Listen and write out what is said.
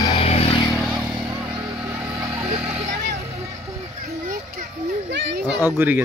O guri.